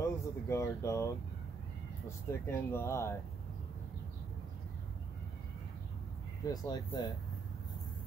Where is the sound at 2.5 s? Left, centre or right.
Centre.